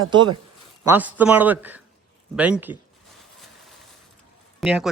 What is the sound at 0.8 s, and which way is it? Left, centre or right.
A man's voice, centre.